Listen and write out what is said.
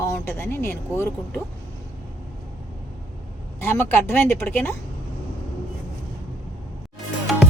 బాగుంటుందని నేను కోరుకుంటూ, హేమకు అర్థమైంది ఇప్పటికైనా?